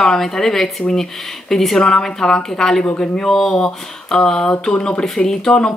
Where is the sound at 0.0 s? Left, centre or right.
Centre.